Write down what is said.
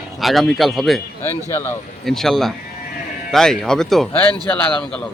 আগামীকাল হবে? হ্যাঁ, ইনশাআল্লাহ হবে। ইনশাল্লাহ, তাই হবে তো? হ্যাঁ, ইনশাআল্লাহ আগামীকাল হবে।